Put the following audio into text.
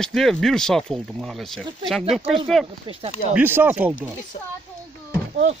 Değil, 1 saat oldu maalesef. Sen 45 dakika 45 45 dakika. 1 saat oldu. Bir saat oldu. Olsun.